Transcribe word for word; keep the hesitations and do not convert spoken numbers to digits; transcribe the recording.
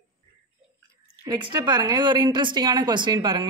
Next பாருங்கள், இது ஒரு இன்ட்ரெஸ்டிங்கான கொஸ்டின் பாருங்கள்.